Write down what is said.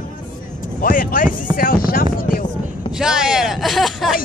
Olha, olha esse céu, já fudeu. Já era.